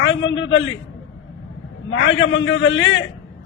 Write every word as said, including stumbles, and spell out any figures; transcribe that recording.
ನಾಗಮಂಗಲದಲ್ಲಿ ನಾಗಮಂಗಲದಲ್ಲಿ.